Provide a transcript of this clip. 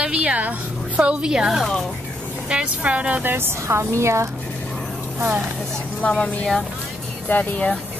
Frovia. Frovia. Oh. There's Frodo, there's Hamia. There's Mamma Mia, Daddy.